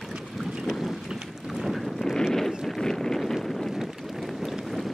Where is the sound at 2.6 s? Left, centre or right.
Centre.